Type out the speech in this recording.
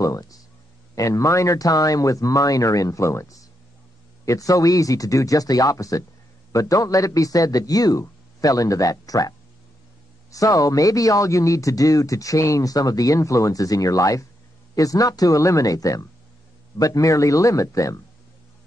Influence, and minor time with minor influence. It's so easy to do just the opposite, but don't let it be said that you fell into that trap. So maybe all you need to do to change some of the influences in your life is not to eliminate them, but merely limit them.